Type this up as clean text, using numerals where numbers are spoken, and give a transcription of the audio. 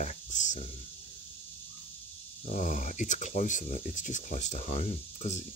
Jackson. Oh, it's closer. It's just close to home because